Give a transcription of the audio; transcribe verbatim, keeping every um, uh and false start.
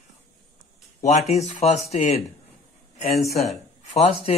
What is first aid? Answer. First